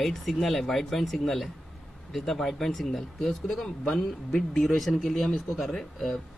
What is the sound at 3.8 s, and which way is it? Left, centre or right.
Speech, centre.